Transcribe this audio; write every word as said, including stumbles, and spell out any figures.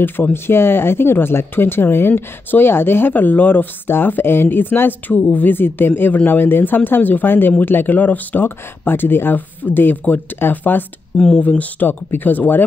It from here. I think it was like twenty rand. So yeah, they have a lot of stuff, and it's nice to visit them every now and then. Sometimes you find them with like a lot of stock, but they have they've got a fast moving stock because whatever.